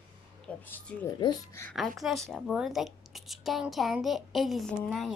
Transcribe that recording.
Yapıştırıyoruz. Arkadaşlar, bu arada küçükken kendi el izimden.